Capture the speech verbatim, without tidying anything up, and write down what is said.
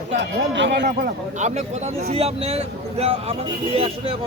আমার আপনি কথা দিছি, আপনি আমার একশো টাকা।